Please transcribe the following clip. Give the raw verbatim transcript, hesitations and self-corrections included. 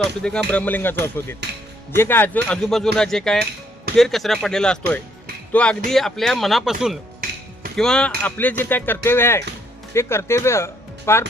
असू दे किंवा ब्रह्मलिंगाचा असू दे, जे काय आजू आजूबाजूला जे काय केर कचरा पडलेला असतोय तो अगदी आपल्या मनापासून किंवा आपले जे काय कर्तव्य आहे ते कर्तव्य पार.